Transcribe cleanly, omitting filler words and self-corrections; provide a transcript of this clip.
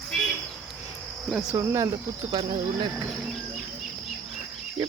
நான் சொன்ன அந்த புத்து பாருங்கள், அது உள்ளே இருக்குது.